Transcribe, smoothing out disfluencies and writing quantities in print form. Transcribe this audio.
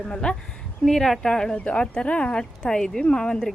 ಟೈಮೆಲ್ಲ ನೀರಾಟ ಆಡೋದು, ಆ ಥರ ಆಡ್ತಾಯಿದ್ವಿ ಮಾವಂದ್ರಿಗೆ.